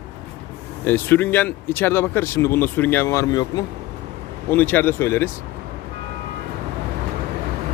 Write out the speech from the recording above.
Sürüngen içeride bakarız şimdi, bunda sürüngen var mı yok mu? Onu içeride söyleriz.